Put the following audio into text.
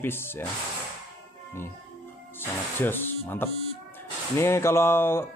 Tipis ya. Nih, sangat jos, mantap. Ini kalau